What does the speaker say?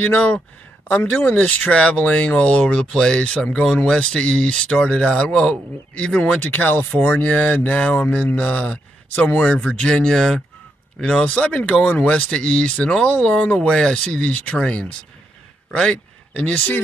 You know, I'm doing this traveling all over the place. I'm going west to east, started out, well, even went to California. And now I'm in somewhere in Virginia. You know, so I've been going west to east, and all along the way I see these trains, right? And you see